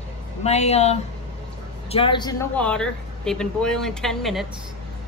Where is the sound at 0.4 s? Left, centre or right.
Centre.